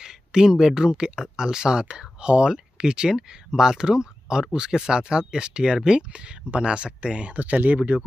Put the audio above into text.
3 bedroom के साथ hall, kitchen, bathroom और उसके साथ साथ स्टेयर भी बना सकते हैं। तो चलिए वीडियो को।